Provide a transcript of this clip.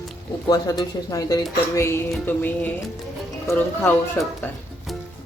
उपवासा दिवशीच नाही तर इतर वेळी तुम्ही हे करून खाऊ शकता.